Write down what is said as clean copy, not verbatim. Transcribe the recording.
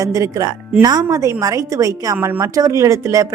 தந்திருக்கிறார். நாம் அதை மறைத்து வைக்காமல் மற்றவர்களிடத்துல